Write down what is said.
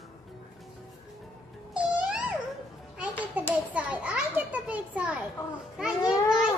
I get the big side. I get the big side. Not you guys.